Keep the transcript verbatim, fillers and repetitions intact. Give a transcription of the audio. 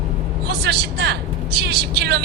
호술 식당 칠십 킬로미터.